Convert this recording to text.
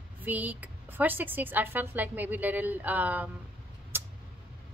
Week first 6 weeks, I felt like maybe little.